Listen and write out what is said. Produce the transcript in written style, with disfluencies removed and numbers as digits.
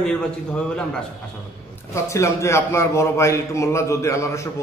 নির্বাচিত হবে বলে আমরা আশা করতে পারি। চাচ্ছিলাম যে আপনার বড় ভাই লিটু মোল্লা যদি আনারসের।